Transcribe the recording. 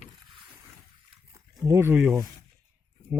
Ложу його.